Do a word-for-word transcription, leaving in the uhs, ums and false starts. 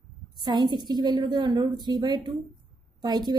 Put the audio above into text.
Sine sixty की value रख दो under root three by two, pi की।